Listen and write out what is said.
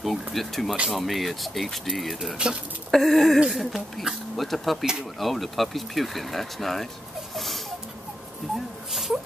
Don't get too much on me. It's HD. It, oh, look at the puppy. What's the puppy doing? Oh, the puppy's puking. That's nice. Yeah.